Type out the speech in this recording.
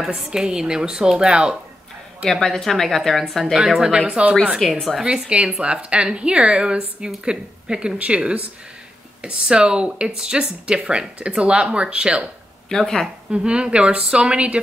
A skein, they were sold out. Yeah, by the time I got there on Sunday, there were like 3 skeins left. 3 skeins left. And here it was, you could pick and choose. So it's just different. It's a lot more chill. Okay. Mm-hmm. There were so many different.